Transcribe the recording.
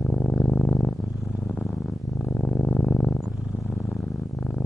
(no speech)